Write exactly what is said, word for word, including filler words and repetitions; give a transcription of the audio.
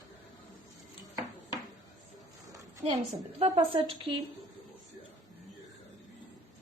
Dajemy sobie dwa paseczki.